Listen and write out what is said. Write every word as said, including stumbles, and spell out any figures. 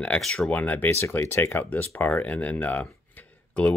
An extra one, I basically take out this part and then uh, glue.